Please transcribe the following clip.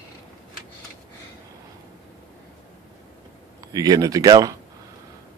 You getting it together?